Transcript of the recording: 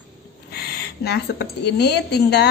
Nah, seperti ini, tinggal